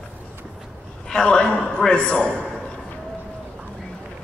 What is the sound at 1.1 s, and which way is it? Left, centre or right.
A woman's voice, centre.